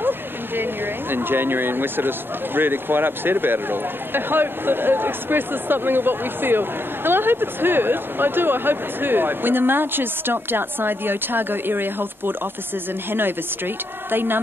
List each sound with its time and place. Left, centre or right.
1.1 s speech: right
14.1 s speech: right